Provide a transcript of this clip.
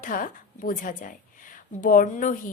বোঝা যায়। বর্ণহীন।